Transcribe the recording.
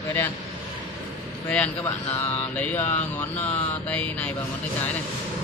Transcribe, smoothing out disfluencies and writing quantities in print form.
Pedal các bạn lấy ngón tay này và ngón tay cái này.